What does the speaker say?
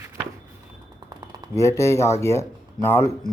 வேட்டையாகிய நாள்.